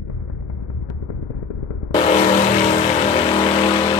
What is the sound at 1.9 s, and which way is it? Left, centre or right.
Vehicle, centre.